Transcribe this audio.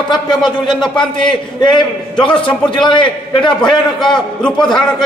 ପ୍ରାପ୍ୟ ମଜୁରୀ ଯେନ୍ ନ ପାଆନ୍ତି, ଏ ଜଗତସିଂହପୁର ଜିଲ୍ଲାରେ ଏଇଟା ଭୟାନକ ରୂପ ଧାରଣ।